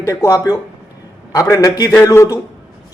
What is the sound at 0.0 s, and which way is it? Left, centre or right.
Speech, left.